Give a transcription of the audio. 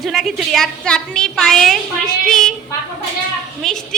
ঝুনা খিচুড়ি আর চাটনি, পায়েস, মিষ্টি, মিষ্টি।